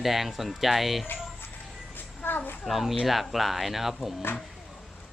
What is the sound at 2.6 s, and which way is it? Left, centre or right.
Speech, centre.